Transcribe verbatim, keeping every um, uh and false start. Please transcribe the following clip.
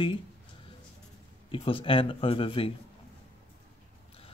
Equals N over V.